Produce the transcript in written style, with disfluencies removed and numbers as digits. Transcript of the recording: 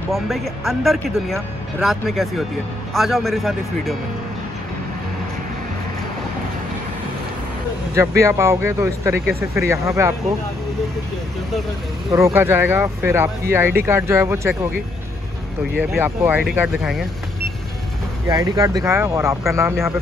बॉम्बे के अंदर की दुनिया रात में कैसी होती है। आ जाओ मेरे साथ इस वीडियो में। जब भी आप आओगे तो इस तरीके से फिर यहाँ पे आपको रोका जाएगा, फिर आपकी आईडी कार्ड जो है वो चेक होगी। तो ये अभी आपको आईडी कार्ड दिखाएंगे, ये आईडी कार्ड दिखाया और आपका नाम यहाँ पे।